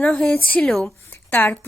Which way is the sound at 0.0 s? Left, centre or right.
Centre.